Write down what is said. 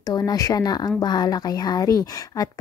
Na siya na ang bahala kay Harry. At